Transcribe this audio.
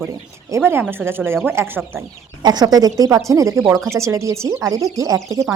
করে। এবারে আমরা সোজা চলে যাব এক সপ্তাহে। এক সপ্তাহে দেখতেই পাচ্ছেন এদেরকে বড় খাঁচা ছেড়ে দিয়েছি, আর এদেরকে 1 থেকে 5।